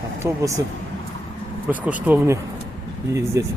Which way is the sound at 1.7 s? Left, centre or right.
Centre.